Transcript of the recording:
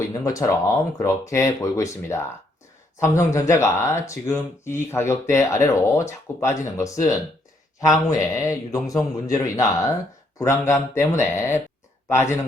있는 것처럼 그렇게 보이고 있습니다. 삼성전자가 지금 이 가격대 아래로 자꾸 빠지는 것은 향후에 유동성 문제로 인한 불안감 때문에 빠지는